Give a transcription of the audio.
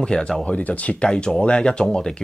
咁其實就佢哋就設計咗咧一種我哋叫。